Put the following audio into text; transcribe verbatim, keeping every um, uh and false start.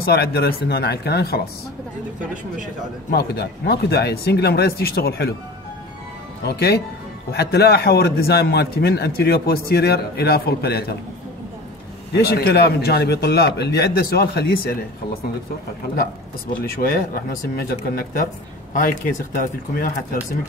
صار عندي rest هنا على ال canine خلاص. دكتور، ليش ما مشيت على؟ ماكو داعي، ماكو داعي. cingulum rest يشتغل حلو، okay. وحتى لا احور ال design مالتي من anterior posterior إلى full palatal. ليش الكلام الجانبي؟ طلاب، اللي عنده سؤال خليه يسأله. خلصنا دكتور الحلقة؟ لا، اصبر لي شوية، راح نرسم major connector. هاي ال case اختارت لكم إياها حتى ارسم.